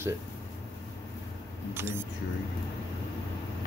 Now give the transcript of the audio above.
It. Venturi.